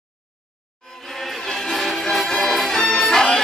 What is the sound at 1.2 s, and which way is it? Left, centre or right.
Music, centre.